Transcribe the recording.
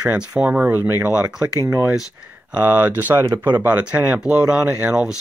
Transformer. It was making a lot of clicking noise. Decided to put about a 10 amp load on it, and all of a